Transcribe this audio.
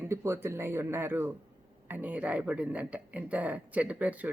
తిండిపోతులనై ఉన్నారు అని రాయబడిందంట. ఎంత చెడ్డ పేరు.